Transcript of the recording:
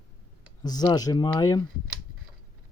Зажимаємо.